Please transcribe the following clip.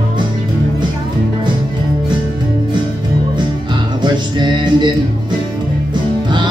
I was standing.